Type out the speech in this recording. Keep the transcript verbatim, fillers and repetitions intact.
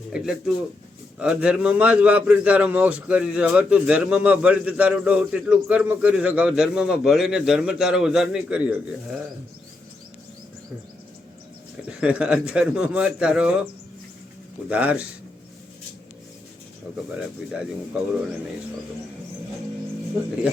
એટલે તું અધર્મમાં જ વાપરીને તારો મોક્ષ કરી છે. હવે તું ધર્મમાં ભળી તો તારો ડોહ તેટલું કર્મ કરી શકે. હવે ધર્મમાં ભળીને ધર્મ તારો ઉદ્ધાર નહીં કરી શકે. અધર્મમાં તારો ઉદ્ધાર છે. તો કે ભલે પિતાજી, હું કૌરવને નહીં છોડું.